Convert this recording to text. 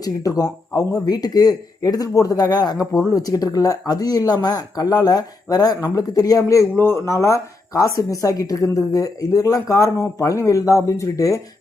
வச்சுக்கிட்டு இருக்கோம். அவங்க வீட்டுக்கு எடுத்துகிட்டு போகிறதுக்காக அங்கே பொருள் வச்சுக்கிட்டு இருக்குல்ல, அதுவும் இல்லாமல் கல்லால் வேற நம்மளுக்கு தெரியாமலே இவ்வளோ நாளாக காசு மிஸ் ஆக்கிட்டு இருக்கிறதுக்கு இதுக்கெல்லாம் காரணம் பழனிவேல் தான் அப்படின்னு சொல்லிட்டு.